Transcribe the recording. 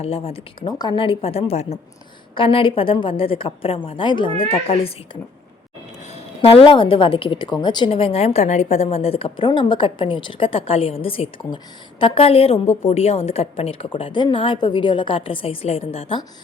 நல்லா வதக்கிக்கணும். கண்ணாடி பதம் வரணும். கண்ணாடி பதம் வந்ததுக்கு அப்புறமா தான் இதில் வந்து தக்காளி சேர்க்கணும். நல்லா வந்து வதக்கி விட்டுக்கோங்க. சின்ன வெங்காயம் கண்ணாடி பதம் வந்ததுக்கப்புறம் நம்ம கட் பண்ணி வச்சுருக்க தக்காளியை வந்து சேர்த்துக்கோங்க. தக்காளியை ரொம்ப பொடியாக வந்து கட் பண்ணியிருக்கக்கூடாது. நான் இப்போ வீடியோவில் காட்டுற சைஸில் இருந்தால் தான்.